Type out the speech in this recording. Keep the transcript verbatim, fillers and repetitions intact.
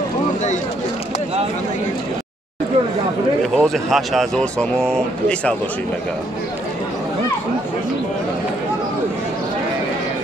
Ҳозир ҳашт ҳазор сомон исал доши мега.